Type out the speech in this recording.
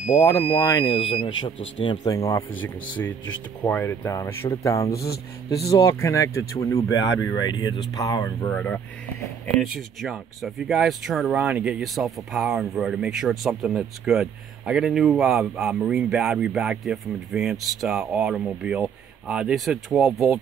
Bottom line is, I'm going to shut this damn thing off, as you can see, just to quiet it down. I shut it down. This is all connected to a new battery right here, this power inverter, and it's just junk. So if you guys turn around and get yourself a power inverter, make sure it's something that's good. I got a new marine battery back there from Advanced Automobile. They said 12 volt.